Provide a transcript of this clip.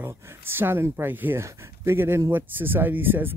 Shining bright here, bigger than what society says.